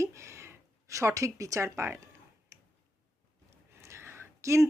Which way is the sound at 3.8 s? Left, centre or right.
Right.